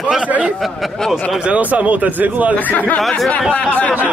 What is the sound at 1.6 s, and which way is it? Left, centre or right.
Speech, right.